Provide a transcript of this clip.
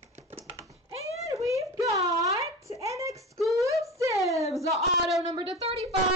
And we've got an exclusives auto number to 35.